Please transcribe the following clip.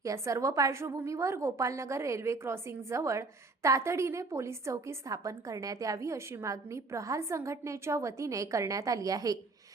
या सर्व पार्श्वभूमीवर गोपालनगर रेल्वे क्रॉसिंग जवळ तातडीने पोलीस चौकी स्थापन करण्यात यावी, अशी मागणी प्रहार संघटनेच्या वतीने करण्यात आली आहे.